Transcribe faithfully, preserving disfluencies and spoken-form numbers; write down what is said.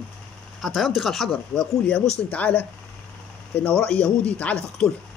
حتى ينطق الحجر ويقول يا مسلم تعالى فإن ورائي يهودي تعالى فاقتله.